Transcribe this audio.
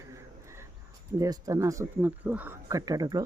ದೇವಸ್ಥಾನ ಸುತ್ತಮುತ್ತಲು ಕಟ್ಟಡಗಳು.